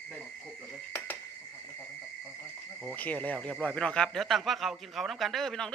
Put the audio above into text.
ได้ครบแล้วเด้อ โอเคแล้วเรียบร้อยพี่น้องครับ เดี๋ยวตั้งพาข้าวกินข้าวนำกันเด้อพี่น้อง